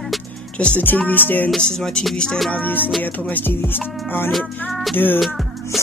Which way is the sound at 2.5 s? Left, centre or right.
Left.